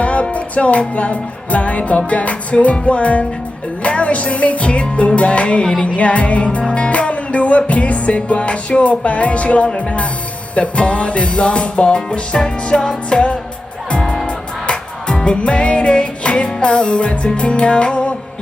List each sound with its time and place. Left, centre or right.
0.0 s music: left
14.7 s music: left